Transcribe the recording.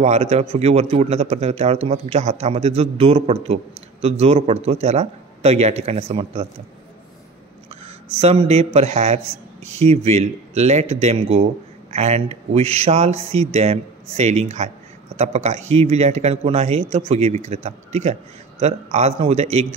वारं त्यावेळी फुगे वरती उडण्याचा प्रयत्न करतो, त्यावेळी तुम्हाला तुमच्या हातामध्ये जो दोर पडतो, तो जोर पडतो, त्याला टग या ठिकाणी असं म्हटलं जातं. Some day perhaps he will let them go and we shall see them sailing high. आता बघा, he will या ठिकाणी कोण आहे? तर फुगे विक्रेता. ठीक आहे. तर आज ना उद्या एक.